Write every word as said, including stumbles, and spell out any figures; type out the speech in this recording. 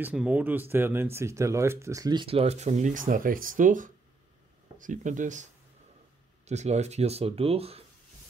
Diesen Modus, der nennt sich, der läuft, das Licht läuft von links nach rechts durch. Sieht man das? Das läuft hier so durch.